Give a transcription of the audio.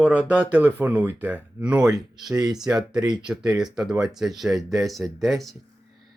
Да, телефонуйте 063 426 10 10.